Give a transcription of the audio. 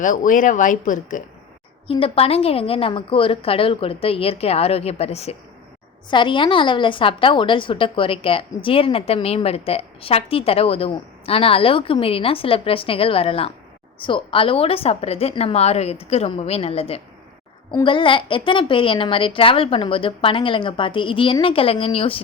உயர வாய்ப்பு இருக்குது. இந்த பனங்கிழங்கு நமக்கு ஒரு கடவுள் கொடுத்த இயற்கை ஆரோக்கிய பரிசு. சரியான அளவில் சாப்பிட்டா உடல் சூட்டை குறைக்க, ஜீரணத்தை மேம்படுத்த, சக்தி தர உதவும். ஆனால் அளவுக்கு மீறினா சில பிரச்சனைகள் வரலாம். ஸோ அளவோடு சாப்பிட்றது நம்ம ஆரோக்கியத்துக்கு ரொம்பவே நல்லது. உங்களில் எத்தனை பேர் என்ன மாதிரி ட்ராவல் பண்ணும்போது பனங்கிழங்கை பார்த்து இது என்ன கிழங்குன்னு யோசிச்சு?